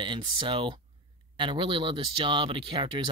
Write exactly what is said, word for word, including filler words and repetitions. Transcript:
And so, and I really love this job and the characters.